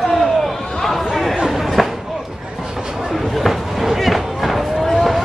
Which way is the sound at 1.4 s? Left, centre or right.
Centre.